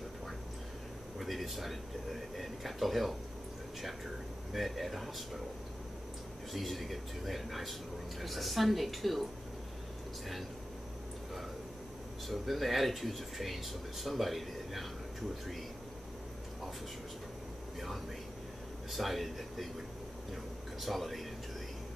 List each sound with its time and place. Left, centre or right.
1.1 s speech: centre
4.5 s speech: centre
6.5 s speech: centre
12.3 s speech: centre
18.9 s speech: centre
20.8 s speech: centre